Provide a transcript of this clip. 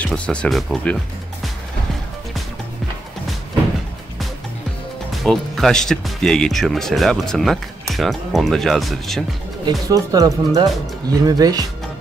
Kaçmasına sebep oluyor. O kaçlık diye geçiyor mesela bu tırnak şu an Honda Jazz'lar için. Egzoz tarafında 25.